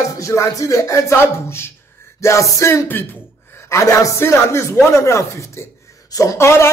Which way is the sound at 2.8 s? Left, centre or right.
Left.